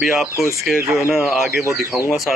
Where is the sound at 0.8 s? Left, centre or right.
Right.